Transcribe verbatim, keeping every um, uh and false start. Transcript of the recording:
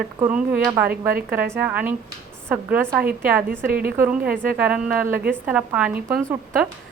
Cut करून घेऊया, बारीक बारीक करायचं आहे आणि सगळं साहित्य आधीच रेडी करून घ्यायचं आहे, कारण लगेच त्याला पाणी पण सुटतं.